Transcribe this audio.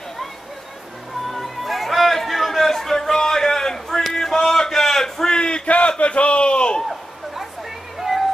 Thank you, Mr. Ryan! Free market, free capital!